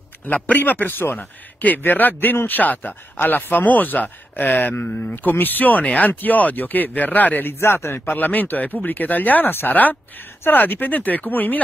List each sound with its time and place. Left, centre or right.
0.3 s speech: left
7.6 s speech: left